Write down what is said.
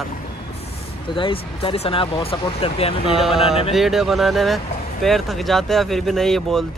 तो गाइस बेचारी सना बहुत सपोर्ट करती है हमें वीडियो बनाने में। वीडियो बनाने में पैर थक जाते हैं फिर भी नहीं बोलती।